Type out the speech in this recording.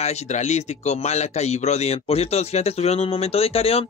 Dralístico, Malakai y Brody. Por cierto, los gigantes tuvieron un momento de careo.